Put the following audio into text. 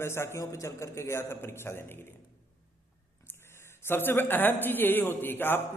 बैसाखियों पे चल करके गया था परीक्षा देने के लिए। सबसे अहम चीज यही होती है कि आप